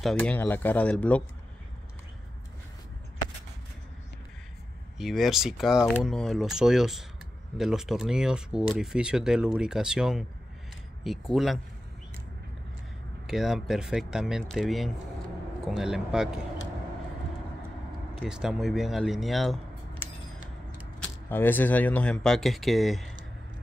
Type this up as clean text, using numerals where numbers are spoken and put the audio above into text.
Bien a la cara del block y ver si cada uno de los hoyos de los tornillos u orificios de lubricación y coolant quedan perfectamente bien con el empaque. Aquí está muy bien alineado. A veces hay unos empaques que